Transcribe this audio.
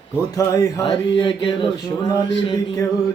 কোথায় হারিয়ে গেল সোনালি বিকেল।